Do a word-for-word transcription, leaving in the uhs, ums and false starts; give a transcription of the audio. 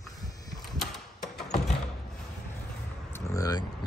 And then